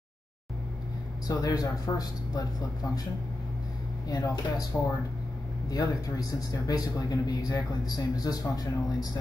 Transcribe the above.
So there's our first LED flip function, and I'll fast forward the other three since they're basically going to be exactly the same as this function, only instead